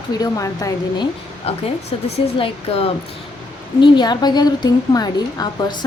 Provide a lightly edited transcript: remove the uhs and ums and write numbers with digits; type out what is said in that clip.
Video ಮಾಡ್ತಾ ಇದ್ದೀನಿ. Okay, so this is like ನೀವು ಯಾರ ಬಗ್ಗೆ ಆದರೂ ಥಿಂಕ್ ಮಾಡಿ, ಆ ಪರ್ಸನ್.